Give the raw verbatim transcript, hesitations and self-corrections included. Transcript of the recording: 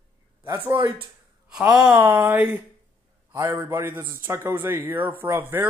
That's right. Hi. Hi, everybody. This is Chuck Jose here for a very